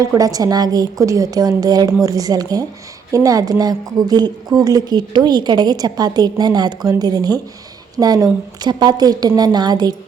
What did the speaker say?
ಕೂಡ ಚೆನ್ನಾಗಿ ಕುದಿಯುತ್ತೆ ಒಂದು 2-3 ವಿಸಲ್ಗೆ. ಇನ್ನು ಅದನ್ನು ಕೂಗ್ಲಿಕ್ಕೆ ಇಟ್ಟು ಈ ಕಡೆಗೆ ಚಪಾತಿ ಹಿಟ್ಟನ್ನ ನಾದ್ಕೊತಿದ್ದೀನಿ. ನಾನು ಚಪಾತಿ ಹಿಟ್ಟನ್ನು ನಾದಿಟ್ಟು.